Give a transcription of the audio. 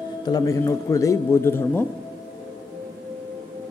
তাহলে আমরা এখানে নোট করে দিই বৌদ্ধ ধর্ম।